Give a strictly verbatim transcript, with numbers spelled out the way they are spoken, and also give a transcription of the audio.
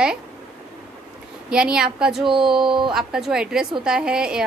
यानी आपका जो आपका जो एड्रेस होता है।